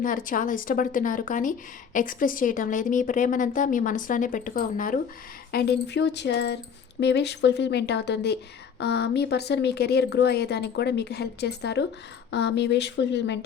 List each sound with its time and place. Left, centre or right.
0.0 s speech: left